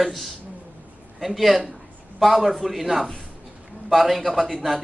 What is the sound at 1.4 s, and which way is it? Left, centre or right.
A man's voice, centre.